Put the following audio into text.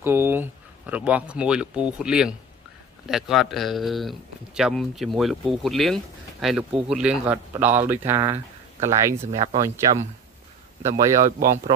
គោរបស់ក្មួយលោកពូហ៊ុតលៀង ដែលគាត់ចិញ្ចឹមជាមួយលោកពូហ៊ុតលៀង ហើយលោកពូហ៊ុតលៀងគាត់ផ្ដល់ដូចថាកន្លែងសម្រាប់ឲ្យចិញ្ចឹម ដើម្បីឲ្យបងប្រុស។